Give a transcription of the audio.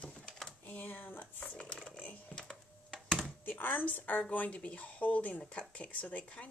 And let's see. The arms are going to be holding the cupcake, so they kind